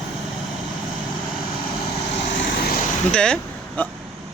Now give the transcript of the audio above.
Ente.